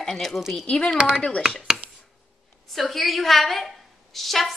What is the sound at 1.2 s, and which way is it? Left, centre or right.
Speech, left.